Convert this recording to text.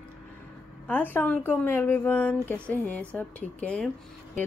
अस्सलाम वालेकुम एवरीवन, कैसे हैं सब? ठीक हैं।